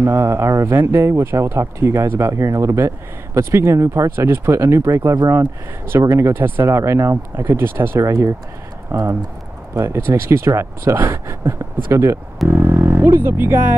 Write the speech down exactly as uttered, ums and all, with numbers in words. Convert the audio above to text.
Uh, our event day, which I will talk to you guys about here in a little bit. But speaking of new parts, I just put a new brake lever on, so we're gonna go test that out right now. I could just test it right here, um, but it's an excuse to ride, so let's go do it. What is up, you guys?